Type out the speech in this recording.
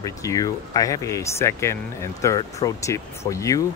Barbecue. I have a second and third pro tip for you.